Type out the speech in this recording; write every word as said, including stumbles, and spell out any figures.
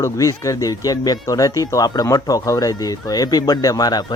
થોડુંક વિશ કરી દેવી. Cake bake તો નથી, તો આપણે મઠ્ઠો ખવડાવી દઈએ. તો હેપી બર્થડે મારા ભાઈ.